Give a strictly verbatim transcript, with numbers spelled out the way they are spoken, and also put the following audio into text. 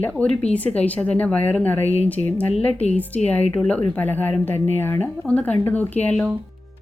ഒരു പീസ് കഴിച്ചാൽ തന്നെ വയറ് നിറയുകയും ചെയ്യും. നല്ല ടേസ്റ്റി ആയിട്ടുള്ള ഒരു പലഹാരം തന്നെയാണ്. ഒന്ന് കണ്ടു നോക്കിയാലോ.